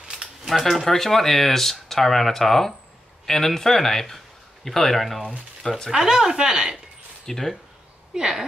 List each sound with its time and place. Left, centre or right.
0.5 s speech: centre
5.9 s speech: centre
7.2 s speech: centre
8.1 s speech: centre